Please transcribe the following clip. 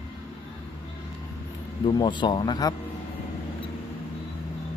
ดูโหมด 2 นะครับ